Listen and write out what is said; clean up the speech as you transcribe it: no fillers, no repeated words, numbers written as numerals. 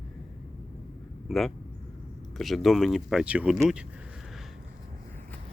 Да? Каже, доменні печі гудуть.